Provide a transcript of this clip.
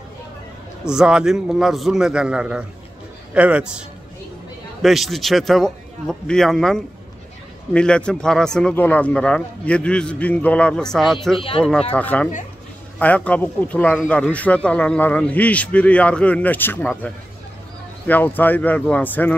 Zalim bunlar, zulmedenlerden. Evet, beşli çete bir yandan milletin parasını dolandıran, 700 bin dolarlık saati koluna takan, ayakkabı kutularında rüşvet alanların hiçbiri yargı önüne çıkmadı. Ya Tayyip Erdoğan senin